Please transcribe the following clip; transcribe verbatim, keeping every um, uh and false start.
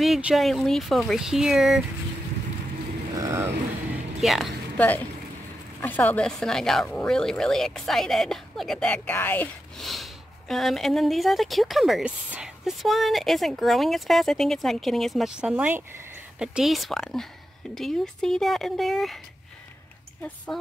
Big giant leaf over here. Um, yeah, but I saw this and I got really, really excited. Look at that guy. Um, and then these are the cucumbers. This one isn't growing as fast. I think it's not getting as much sunlight. But this one, do you see that in there? This little